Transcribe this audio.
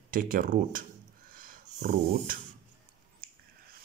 Take a root.